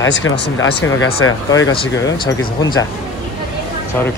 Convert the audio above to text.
아이스크림 왔습니다. 아이스크림 가게 왔어요. 떠이가 지금 저기서 혼자 저를.